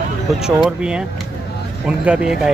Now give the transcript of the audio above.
कुछ और भी हैं, उनका भी एक।